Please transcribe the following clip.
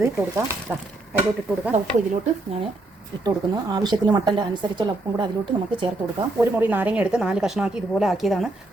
ഇട്ട് കൊടുക്കാം. അതിലോട്ട് ഇട്ട് കൊടുക്കാം. ഉപ്പ് ഇതിലോട്ട് ഞാൻ ഇട്ട് കൊടുക്കുന്നു. ആവശ്യത്തിന് മട്ടന്റെ അനുസരിച്ചുള്ള ഉപ്പും കൂടെ അതിലോട്ട് നമുക്ക് ചേർത്ത് കൊടുക്കാം. ഒരു മുറി നാരങ്ങ എടുത്ത് 4 കഷ്ണമാക്കി ഇതുപോലെ ആക്കിയതാണ്.